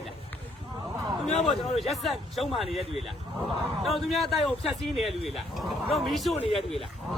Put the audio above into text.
သူများပေါ်ကျွန်တော်တို့ရက်စက်ရှုံးမာနေတဲ့သူတွေလား။ကျွန်တော်သူများအတိုက်ကိုဖျက်ဆီးနေတဲ့လူတွေလား။ကျွန်တော်မီးရှို့နေတဲ့သူတွေလား။